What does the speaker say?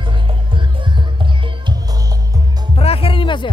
Terakhir ini Mas ya.